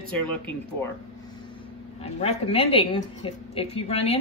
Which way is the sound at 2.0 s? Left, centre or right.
Centre.